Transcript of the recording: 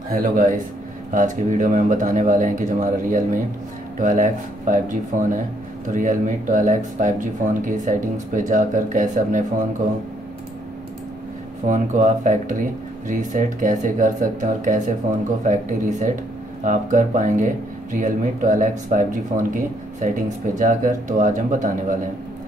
Hello guys, आज के video में हम बताने वाले हैं कि जो हमारा Realme 12X 5G phone है, तो Realme 12X 5G phone की सेटिंग्स पे जाकर कैसे अपने फ़ोन को आप फैक्ट्री रीसेट कैसे कर सकते हैं और कैसे फ़ोन को फैक्ट्री रीसेट आप कर पाएंगे Realme 12X 5G phone की सेटिंग्स पे जाकर, तो आज हम बताने वाले हैं।